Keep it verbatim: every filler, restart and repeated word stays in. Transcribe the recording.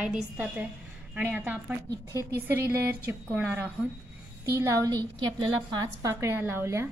दिसतात आहे. आणि आता आपण इथे तिसरी लेअर चिपकवणार आहोत. ती लावली की आपल्याला पाच पाकळ्या लावल्या.